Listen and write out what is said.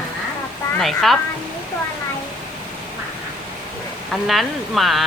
ไหนครับ อันนี้ตัวอะไร หมา อันนั้นหมา